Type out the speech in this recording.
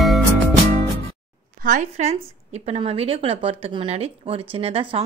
Hi friends, இப்போ நம்ம வீடியோக்குள்ளே போகிறதுக்கு முன்னாடி ஒரு சின்னதாக சாங்.